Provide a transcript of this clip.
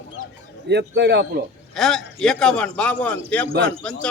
એક કર આપણો. હે, 51, 52, 53, 55.